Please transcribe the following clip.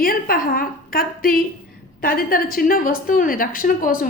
పహ, కత్తి తదితర చిన్న వస్తువుల్ని రక్షణ కోసం.